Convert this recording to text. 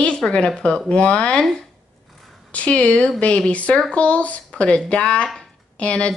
We're going to put 1, 2 baby circles, put a dot and a